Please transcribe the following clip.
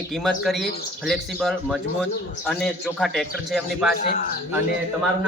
કિંમત કરીએ. ફ્લેક્સિબલ, મજબૂત અને ચોખ્ખા ટ્રેક્ટર છે એમની પાસે. અને તમારું?